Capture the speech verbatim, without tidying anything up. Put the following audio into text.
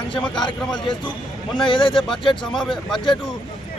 సంక్షేమ కార్యక్రమాలు చేస్తూ మొన్న ఏదైతే బడ్జెట్ సమావే బడ్జెట్.